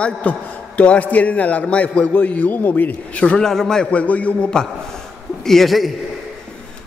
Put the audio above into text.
Alto. Todas tienen alarma de fuego y humo, mire. Eso son alarma de fuego y humo, pa. Y ese.